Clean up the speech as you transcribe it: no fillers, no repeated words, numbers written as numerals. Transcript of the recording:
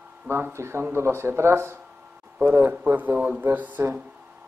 Van fijándolo hacia atrás para después devolverse.